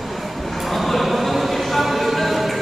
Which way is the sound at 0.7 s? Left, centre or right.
Centre.